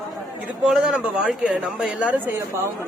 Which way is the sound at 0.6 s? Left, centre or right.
Centre.